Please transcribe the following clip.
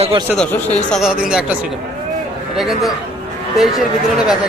করছে দর্শক, সেই চাচা কিন্তু একটা ছিল, এটা কিন্তু 23-এর ভিতরে বেচা।